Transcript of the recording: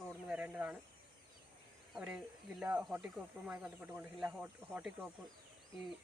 റോഡിന് വരേണ്ടതാണ്. അവർ ജില്ലാ ഹോർട്ടികോർപ്പുമായി ബന്ധപ്പെട്ടുകൊണ്ട് ജില്ലാ ഹോർട്ടികോർപ്പ് ഈ